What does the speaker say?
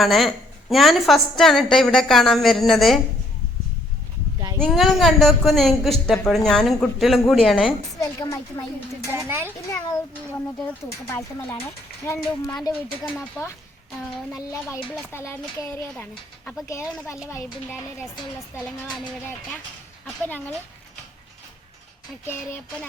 ആണ്. ഞാൻ ഫസ്റ്റാണ് കേട്ടോ ഇവിടെ കാണാൻ വരുന്നത്. നിങ്ങളും കണ്ടുനോക്കൂ, നിങ്ങൾക്ക് ഇഷ്ടപ്പെടും. ഞാനും കുട്ടികളും കൂടിയാണ്. Welcome back to my YouTube channel. ഇന്ന് ഞങ്ങൾ വന്നിട്ട് തൂക്കുപാലത്തുമ്മലാണ്. ഞാൻ എന്റെ ഉമ്മാന്റെ വീട്ടിൽ വന്നപ്പോൾ നല്ല വൈബുള്ള സ്ഥലമാണ് കയറിയതാണ്. അപ്പോൾ കയറുന്ന നല്ല വൈബുണ്ട്, നല്ല രസമുള്ള സ്ഥലങ്ങളാണ് ഇവിടെയൊക്കെ. അപ്പോൾ ഞങ്ങൾ കയറിയപ്പോൾ.